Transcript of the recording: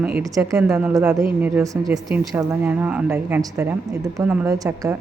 ഇടിച്ചക്ക എന്താണെന്നുള്ളത് അത് ഇനിയൊരു ദിവസം ജസ്റ്റ് ഇൻഷാ അല്ലാഹ് ഞാൻ ഉണ്ടാക്കി കാണിച്ചു തരാം. ഇതിപ്പോൾ നമ്മൾ ചക്ക.